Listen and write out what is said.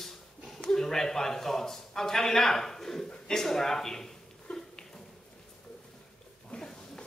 And read by the gods. I'll tell you now, this is where I you.